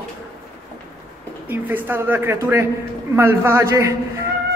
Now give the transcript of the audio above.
Infestato da creature malvagie.